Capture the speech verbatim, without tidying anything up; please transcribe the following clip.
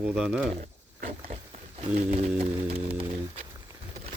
보다는 이.